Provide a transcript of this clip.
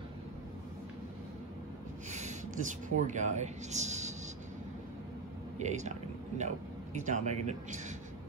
This poor guy. Yeah, he's not gonna. No, he's not making it.